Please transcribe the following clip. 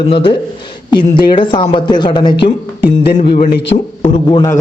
ഇന്ത്യയുടെ സാമ്പത്തിക ഘടനയ്ക്കും ഇന്ത്യൻ വിപണിക്കും ഒരു.